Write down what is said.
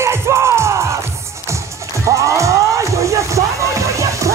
いします。ああ、よいやさのよいや。